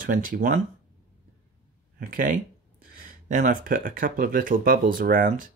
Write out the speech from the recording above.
21. Okay, then I've put a couple of little bubbles around.